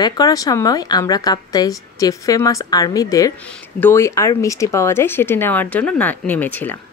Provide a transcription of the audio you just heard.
Back করার সময় আমরা কাপ্তাই যে ফেমাস আর্মিদের দই আর মিষ্টি পাওয়া যায় সেটি নেওয়ার জন্য নেমেছিলাম।